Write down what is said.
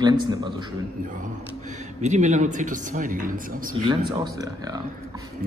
Glänzen immer so schön. Ja. Wie die Melanocetus 2, die glänzt auch so Die glänzt auch sehr, ja.